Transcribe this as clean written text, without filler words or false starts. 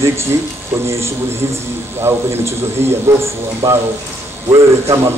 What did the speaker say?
Kwenye shughuli hizi au kwenye michezo hii ya gofu ambayo wewe kama